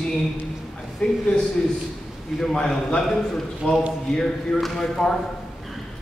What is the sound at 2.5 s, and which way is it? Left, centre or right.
Speech, centre.